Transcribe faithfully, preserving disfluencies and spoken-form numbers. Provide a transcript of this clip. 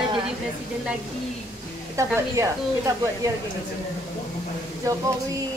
Jadi presiden lagi. Kita buat iya, kita buat iya gini. Jokowi.